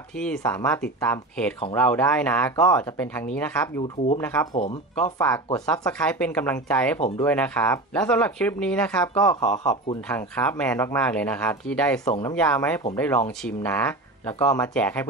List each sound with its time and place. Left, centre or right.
0.2 s speech: centre
7.0 s speech: centre
7.2 s speech: centre